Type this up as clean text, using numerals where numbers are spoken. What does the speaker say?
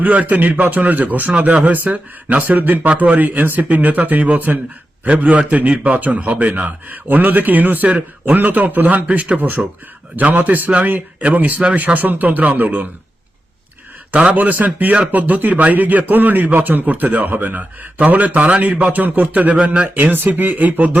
ফেব্রুয়ারিতে নির্বাচনের যে ঘোষণা দেওয়া হয়েছে, নাসিরউদ্দিন পাটোয়ারী এনসিপির নেতা, তিনি বলছেন ফেব্রুয়ারিতে নির্বাচন হবে না। অন্যদিকে ইউনূসের অন্যতম প্রধান পৃষ্ঠপোষক জামাত ইসলামী এবং ইসলামী শাসনতন্ত্র আন্দোলন, তারা বলেছেন পিআর পদ্ধতির বাইরে গিয়ে কোনো নির্বাচন করতে দেওয়া হবে না। তাহলে তারা নির্বাচন করতে দেবেন না, এনসিপি এই পদ্ধতি।